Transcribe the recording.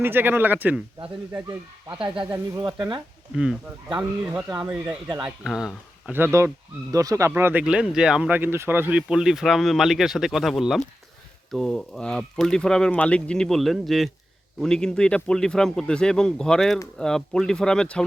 নিচে কেন লাগাচ্ছেন? গাছের নিচে আছে পাতায় চাচা নির্ভর পাচ্ছে না, জাম নির্ভর হচ্ছে না, আমি এটা এটা লাগছি। হ্যাঁ, আচ্ছা দর্শক আপনারা দেখলেন যে আমরা কিন্তু সরাসরি পোলট্রি ফার্মের মালিকের সাথে কথা বললাম। তো পোলট্রি ফার্মের মালিক যিনি বললেন যে উনি কিন্তু এটা পোলট্রি ফার্ম করতেছে এবং ঘরের পোলট্রি ফার্মের ছাউনি।